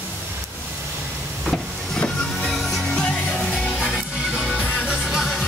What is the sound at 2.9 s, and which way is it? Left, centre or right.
Music, left.